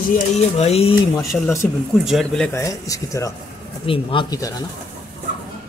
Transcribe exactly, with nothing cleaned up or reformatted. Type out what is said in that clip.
ये आई है भाई माशाल्लाह से, बिल्कुल जेट ब्लैक आया है इसकी तरह, अपनी माँ की तरह ना।